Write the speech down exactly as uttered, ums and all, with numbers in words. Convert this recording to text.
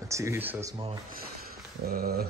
The T V's so small. Uh.